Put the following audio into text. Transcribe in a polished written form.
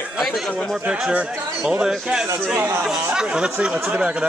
One more picture. Hold it. So let's see the back of that.